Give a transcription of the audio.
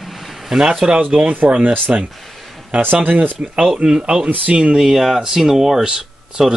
And that's what I was going for on this thing. Something that's out and seen the wars, so to